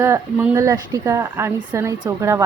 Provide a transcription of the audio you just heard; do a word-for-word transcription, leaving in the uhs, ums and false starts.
मंगलाष्टिका आणि सनई चौघडा.